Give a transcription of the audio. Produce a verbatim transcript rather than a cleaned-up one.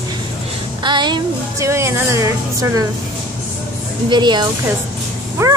I'm doing another sort of video because we're